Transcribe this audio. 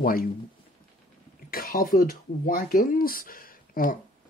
Covered wagons.